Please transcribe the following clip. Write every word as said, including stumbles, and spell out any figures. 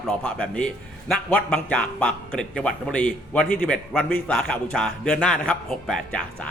หล่อพระแบบนี้ ณวัดบางจากปากเกร็ดจังหวัดนนทบุรี วันที่สิบเอ็ดวันวิสาขบูชาเดือนหน้านะครับ หกแปดจ้าสา